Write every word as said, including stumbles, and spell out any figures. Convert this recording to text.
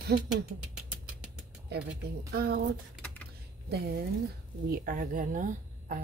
Everything out. Then we are gonna